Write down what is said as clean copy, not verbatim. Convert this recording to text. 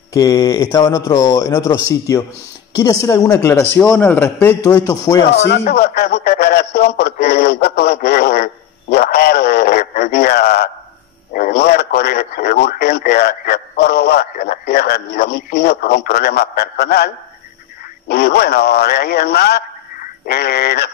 Que estaba en otro sitio. ¿Quiere hacer alguna aclaración al respecto? ¿Esto fue así? No tengo que hacer mucha aclaración porque yo tuve que viajar el día miércoles urgente hacia Córdoba, hacia la sierra, en mi domicilio, por un problema personal. Y bueno, de ahí en más, la